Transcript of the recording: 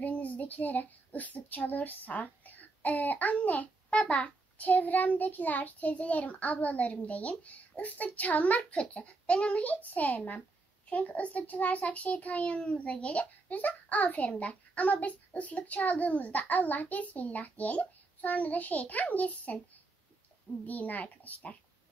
Çevrenizdekilere ıslık çalırsa, anne, baba, çevremdekiler, teyzelerim, ablalarım deyin. Islık çalmak kötü. Ben onu hiç sevmem. Çünkü ıslık çalarsak şeytan yanımıza gelir, bize aferin der. Ama biz ıslık çaldığımızda Allah bismillah diyelim. Sonra da şeytan gitsin deyin arkadaşlar.